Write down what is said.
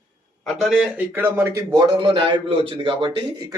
అట్లనే ఇక్కడ మనకి బోర్డర్ లో నేవీ బ్లూ వచ్చింది కాబట్టి ఇక్కడ.